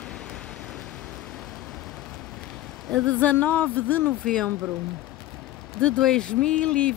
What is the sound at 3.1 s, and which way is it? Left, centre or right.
Speech, left.